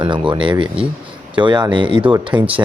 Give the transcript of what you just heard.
အလွန်ကိုနည်းပေမည်။ပြောရလျှင်ဤသို့ထိန်ချ